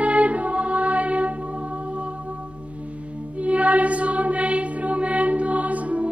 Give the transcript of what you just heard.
Del arpa y al son de instrumentos.